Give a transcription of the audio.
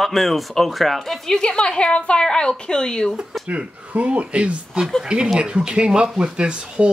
Move. Oh crap. If you get my hair on fire, I will kill you. Dude, who is the idiot who came up with this whole